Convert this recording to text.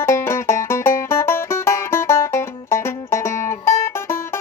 (no speech)